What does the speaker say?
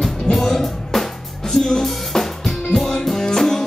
1, 2, 1, 2.